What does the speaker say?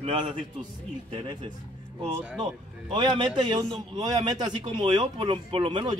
Le vas a decir tus intereses. O, no, obviamente yo, obviamente así como yo, por lo menos.